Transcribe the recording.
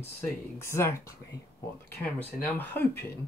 See exactly what the camera's in. Now I'm hoping.